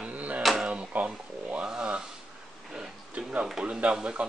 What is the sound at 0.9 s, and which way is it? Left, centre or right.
Speech, right.